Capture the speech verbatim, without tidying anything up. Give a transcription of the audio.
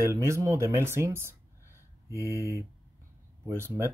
Del mismo, de Mel Sims. Y pues.